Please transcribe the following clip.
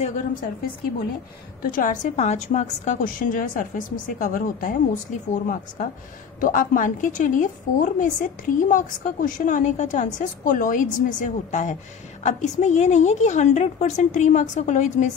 अगर हम सरफेस की बोलें तो 4 से 5 मार्क्स का क्वेश्चन जो है सरफेस में से कवर होता है, मोस्टली 4 मार्क्स का। तो आप मान के चलिए 4 में से 3 मार्क्स का क्वेश्चन आने का चांसेस कोलॉइड्स में से होता है। अब इसमें ये नहीं है कि 100% 3 मार्क्स का कोलॉइड्स में।